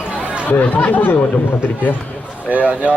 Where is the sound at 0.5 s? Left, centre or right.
Left.